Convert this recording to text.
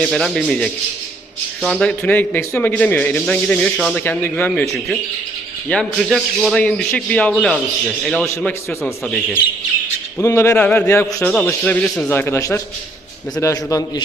Falan bilmeyecek. Şu anda tüneye gitmek istiyor ama gidemiyor. Elimden gidemiyor. Şu anda kendine güvenmiyor çünkü. Yem kıracak, yuvadan yeni düşecek bir yavru lazım size. El alıştırmak istiyorsanız tabii ki. Bununla beraber diğer kuşları da alıştırabilirsiniz arkadaşlar. Mesela şuradan.